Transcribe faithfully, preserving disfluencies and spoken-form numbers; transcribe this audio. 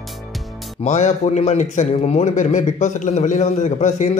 மாயா, Purnima, Nixon இவங்க மூணு பேருமே பிக் பாஸ் செட்லேருந்து வெளியில் வந்ததுக்கப்புறம் சேர்ந்து.